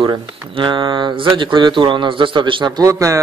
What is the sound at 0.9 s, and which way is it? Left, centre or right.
A man's voice, right.